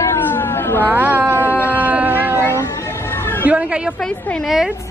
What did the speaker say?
Wow. You want to get your face painted?